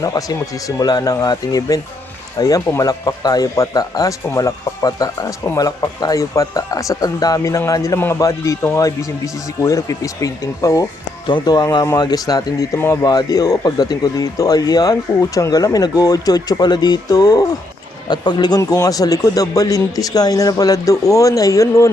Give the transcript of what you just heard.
Kasi magsisimula ng ating event. Ayan, pumalakpak tayo pataas, pumalakpak pataas, pumalakpak tayo pataas. At ang dami na nga nila mga buddy dito nga. Busy-busy si kuya, nagpipiece painting pa oh. Tuwang-tuwa nga mga guests natin dito mga buddy oh. Pagdating ko dito, ayan, puchang gala, may nag-8-8 pala dito. At paglingon ko nga sa likod, aba, lintis, kain na na pala doon. Ayun oh.